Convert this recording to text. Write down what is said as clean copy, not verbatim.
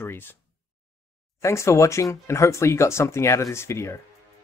Thanks for watching, and hopefully you got something out of this video.